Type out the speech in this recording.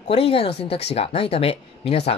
これ以外の選択肢がないため、皆さん。